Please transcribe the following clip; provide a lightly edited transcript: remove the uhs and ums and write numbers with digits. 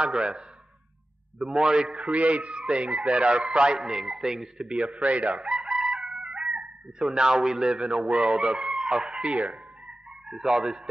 Progress, the more it creates things that are frightening, things to be afraid of. And so now we live in a world of fear. There's all this